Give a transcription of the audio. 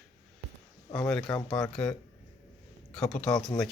Amerikan Parkı kaput altındaki.